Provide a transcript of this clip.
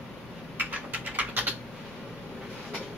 (no speech)